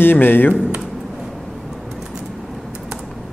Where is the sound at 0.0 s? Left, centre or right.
Left.